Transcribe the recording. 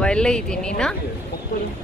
ಎಲ್ಲ ಇದ್ದೀನಿ.